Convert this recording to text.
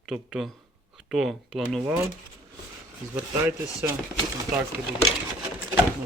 Тобто, хто планував, звертайтеся, контакти будуть.